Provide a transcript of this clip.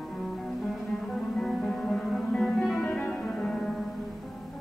(no speech)